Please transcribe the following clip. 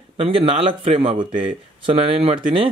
ನಮಗೆ 4 ಫ್ರೇಮ್ ಆಗುತ್ತೆ. ಸೊ ನಾನೇನು ಮಾಡ್ತೀನಿ,